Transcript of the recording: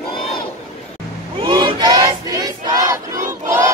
Ούτε στις Κατρουπόλεις!